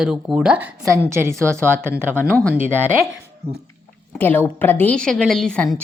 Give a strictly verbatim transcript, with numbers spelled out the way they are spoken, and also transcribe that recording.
ಕೂಡ ಸಂಚರಿಸುವ ಸ್ವಾತಂತ್ರ್ಯವನ್ನು ಹೊಂದಿದ್ದಾರೆ. ಕೆಲವು ಪ್ರದೇಶಗಳಲ್ಲಿ ಸಂಚ.